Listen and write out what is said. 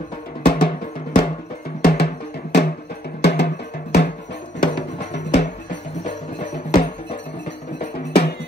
(no speech)